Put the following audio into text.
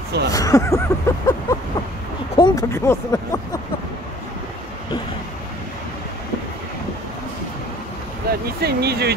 そうだ。本書けますね。だから2021